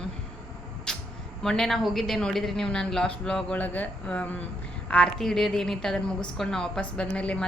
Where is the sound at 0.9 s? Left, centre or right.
Centre.